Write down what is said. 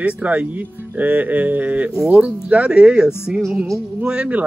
Extrair ouro da areia, assim, não é milagre.